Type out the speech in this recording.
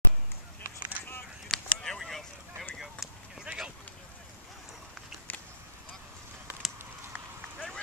There we go. There we go. There you go.